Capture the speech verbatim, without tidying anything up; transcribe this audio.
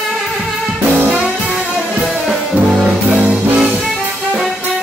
(no speech)